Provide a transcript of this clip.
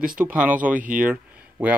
These two panels over here, we have